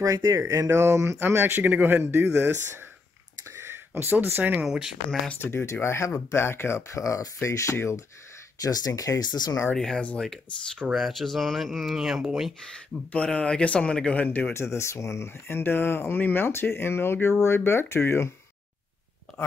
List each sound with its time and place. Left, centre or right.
0.0 s speech: right
3.4 s a sound: right
4.6 s speech: centre
5.4 s speech: left
8.5 s speech: left
9.2 s speech: left
9.8 s speech: centre
10.9 s speech: centre
13.1 s speech: centre
14.5 s speech: left